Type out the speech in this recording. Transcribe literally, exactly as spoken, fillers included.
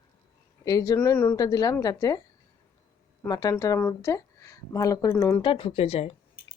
এই জন্যই নুনটা দিলাম যাতে মাটনটার মধ্যে ভালো করে নুনটা ঢুকে যায়।